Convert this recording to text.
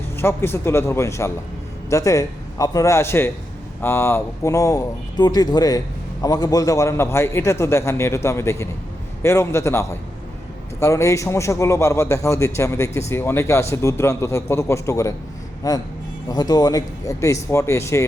সব কিছু তুলে ধরবো ইনশাল্লাহ, যাতে আপনারা আসে কোনো ত্রুটি ধরে আমাকে বলতে পারেন না ভাই এটা তো দেখাননি, এটা তো আমি দেখিনি, এরকম যাতে না হয়। কারণ এই সমস্যাগুলো বারবার দেখাও দিচ্ছে, আমি দেখতেছি অনেকে আসে দূর দূরান্ত থেকে কত কষ্ট করে, হ্যাঁ, হয়তো অনেক একটা স্পট এসে।